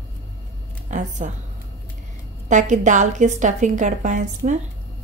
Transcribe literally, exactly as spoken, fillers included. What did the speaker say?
ऐसा, ताकि दाल की स्टफिंग कर पाए इसमें।